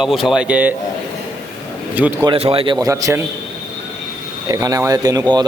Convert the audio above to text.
বাবু সবাইকে জুত করে সবাইকে বসাচ্ছেন। এখানে আমাদের তেনুপদ।